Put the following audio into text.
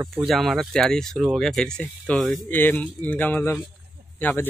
पूजा हमारा तैयारी शुरू हो गया फिर से। तो ये इनका मतलब यहाँ पे।